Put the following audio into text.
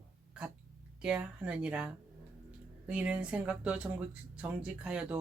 같게 하느니라. 의인은 생각도 정직하여도.